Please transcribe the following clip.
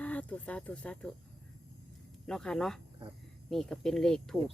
ธุสาธุสาธุเนาะค่ะเนาะ ครับ นี่ก็เป็นเลขถูก